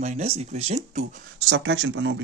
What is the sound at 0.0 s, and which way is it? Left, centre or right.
Speech, right.